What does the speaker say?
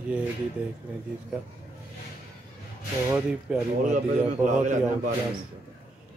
ये जी देख लें जी इसका, बहुत ही प्यारी मादी है, बहुत ही आउट क्लास।